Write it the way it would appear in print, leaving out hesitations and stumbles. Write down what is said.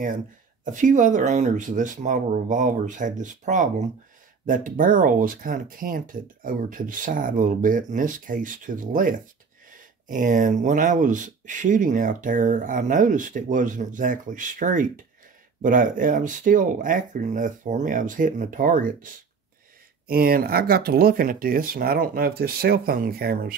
And a few other owners of this model revolvers had this problem that the barrel was kind of canted over to the side a little bit, in this case to the left. And when I was shooting out there, I noticed it wasn't exactly straight, but I was still accurate enough for me. I was hitting the targets. And I got to looking at this, and I don't know if this cell phone camera is